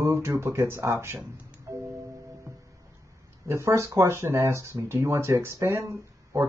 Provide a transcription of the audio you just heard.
Remove Duplicates option. The first question asks me, do you want to expand or